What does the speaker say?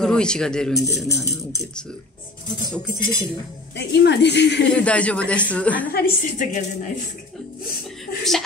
黒い血が出るんだよね、あのおけつ。私おけつ出てる？え、今出てない。大丈夫です。針してる時は出ないですけど。